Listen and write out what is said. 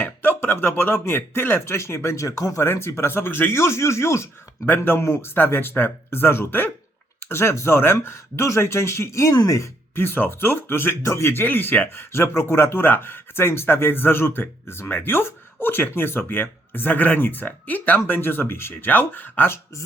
To prawdopodobnie tyle wcześniej będzie konferencji prasowych, że już, już, już będą mu stawiać te zarzuty, że wzorem dużej części innych pisowców, którzy dowiedzieli się, że prokuratura chce im stawiać zarzuty z mediów, ucieknie sobie za granicę i tam będzie sobie siedział, aż